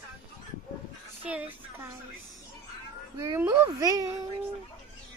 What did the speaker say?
See this, guys. We're moving.